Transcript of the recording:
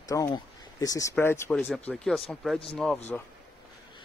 Então, esses prédios, por exemplo, aqui, ó, são prédios novos, ó.